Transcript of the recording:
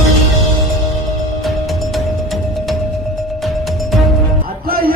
అట్లా.